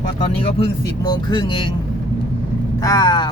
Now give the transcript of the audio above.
เพราะตอนนี้ก็เพิ่ง10 โมงครึ่งเอง ถ้า